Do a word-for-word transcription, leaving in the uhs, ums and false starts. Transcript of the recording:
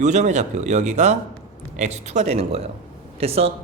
요 점의 좌표 여기가 엑스투가 되는 거예요. 됐어?